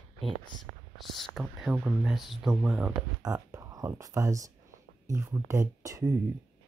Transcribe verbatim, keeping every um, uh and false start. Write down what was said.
It's Scott Pilgrim versus the World, Up, Hot Fuzz, Evil Dead two.